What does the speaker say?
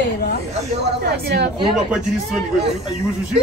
Umukobwa ko agira isoni we yujuje.